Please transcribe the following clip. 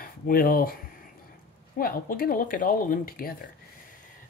We'll get a look at all of them together.